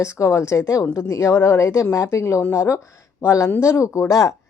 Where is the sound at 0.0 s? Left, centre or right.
Left.